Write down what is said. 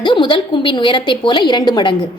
முதல் கூம்பின் உயரத்தைப் போல 2 மடங்கு.